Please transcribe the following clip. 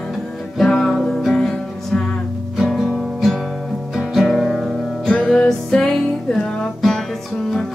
A dollar in time. Brothers, save your pockets from the